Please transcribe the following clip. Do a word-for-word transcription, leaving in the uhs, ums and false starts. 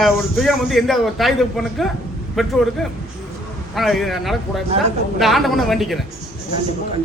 ஒரு துயரம் வந்து எந்த ஒரு தாய் தகப்பனுக்கும் பெற்றோருக்கும் ஆனா, இது நடக்கக்கூடாது. இந்த ஆண்டவனை வேண்டிக்கிறேன்.